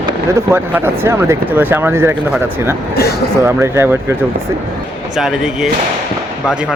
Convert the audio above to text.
যেহেতু ফাটাচ্ছে, আমরা দেখতে চলে এসেছি, আমরা নিজেরা কিন্তু ফাটাচ্ছি না। তো আমরা এটা অ্যাভয়েড করে চলতেছি। চারিদিকে বাজি।